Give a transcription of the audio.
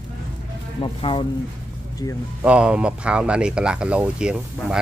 1ផោនជាង អូ1ផោនបាទនេះកន្លះគីឡូជាង។